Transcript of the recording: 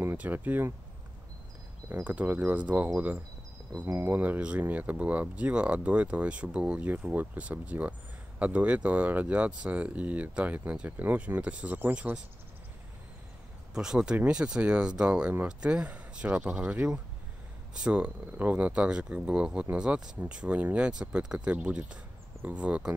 Иммунотерапию, которая длилась 2 года. В монорежиме это была Опдиво, а до этого еще был Ервой плюс Опдиво. А до этого радиация и таргетная терапия. Ну, в общем, это все закончилось. Прошло 3 месяца, я сдал МРТ, вчера поговорил. Все ровно так же, как было год назад, ничего не меняется. ПЭТ-КТ будет в конце.